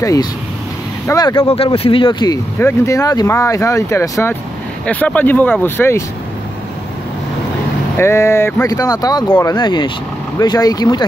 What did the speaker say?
Que é isso. Galera, o que eu quero com esse vídeo aqui? Você vê que não tem nada demais, nada de interessante. É só para divulgar vocês como é que tá Natal agora, né, gente? Veja aí que muita